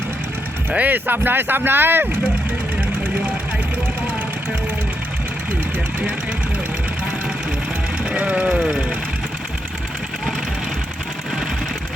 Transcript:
เฮ้ย สับหน่อย สับหน่อย